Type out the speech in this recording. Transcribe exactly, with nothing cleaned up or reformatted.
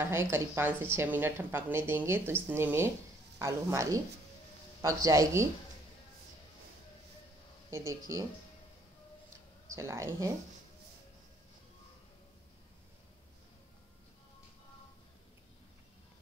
है। करीब पाँच से छः मिनट हम पकने देंगे तो इतने में आलू हमारी पक जाएगी। ये देखिए चलाए हैं।